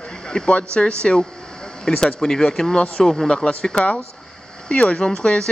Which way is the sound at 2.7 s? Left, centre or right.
Left.